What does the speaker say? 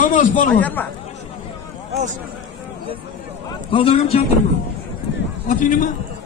Namoz polvon. Qoldirg'im chaldirma. Oting nima?